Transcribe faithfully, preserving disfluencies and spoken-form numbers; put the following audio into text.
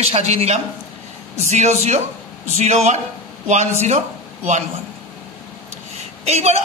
সাজিয়ে নিলাম zero zero zero one one zero one one. এইবার।